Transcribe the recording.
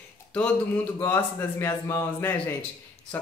Todo mundo gosta das minhas mãos, né, gente? Só